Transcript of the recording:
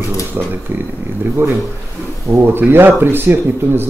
С Владыкой и Григорием. Вот. И я при всех, никто не знает,